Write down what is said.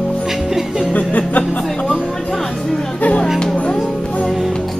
Sing one more time. Sing that for us.